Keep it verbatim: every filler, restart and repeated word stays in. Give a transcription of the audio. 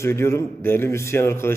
Söylüyorum değerli müzisyen arkadaşlar.